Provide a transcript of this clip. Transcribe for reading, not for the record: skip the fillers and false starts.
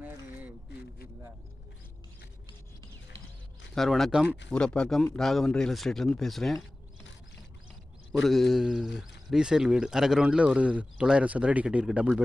Sir வணக்கம். Urapakkam Raghavan real எஸ்டேட்லேருந்து பேசுகிறேன். ஒரு ரீசேல் வீடு அரை கிரவுண்டில் ஒரு 900 சதுரடி கட்டியிருக்கு, டபுள்.